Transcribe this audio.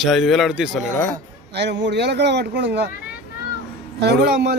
5,000 అడిగితే ఇస్తలేడా? ఆయన 3,000 కూడా పట్టుకోడు ఇంకా. ఆయన కూడా అమ్మాలి.